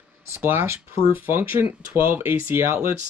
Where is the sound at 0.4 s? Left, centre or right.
Right.